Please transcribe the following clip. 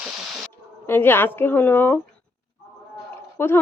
এই যে আজকে হলো প্রথম।